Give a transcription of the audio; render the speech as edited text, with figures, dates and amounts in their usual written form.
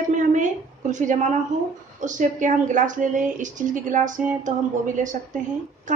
में हमें कुल्फ़ी जमाना हो उस शेप के हम गिलास ले लें, स्टील के गिलास हैं तो हम वो भी ले सकते हैं।